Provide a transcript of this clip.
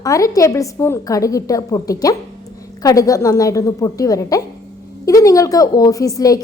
1/2 table spoon കടുകിട്ട് പൊട്ടിക്കാം. കടുക് നന്നായിട്ടൊന്ന് പൊട്ടി വരട്ടെ. ഇത് നിങ്ങൾക്ക് ഓഫീസിലേക്ക്